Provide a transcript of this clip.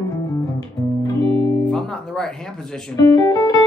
If I'm not in the right hand position,